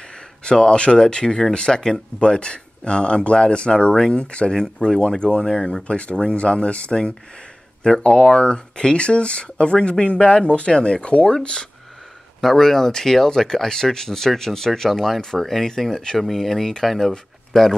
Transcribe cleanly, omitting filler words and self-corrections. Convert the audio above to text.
So I'll show that to you here in a second, but I'm glad it's not a ring because I didn't really want to go in there and replace the rings on this thing. There are cases of rings being bad, mostly on the Accords, not really on the TLs. I searched and searched and searched online for anything that showed me any kind of bad.